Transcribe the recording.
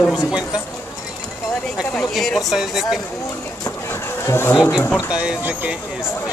Damos cuenta. Aquí lo que importa es de que.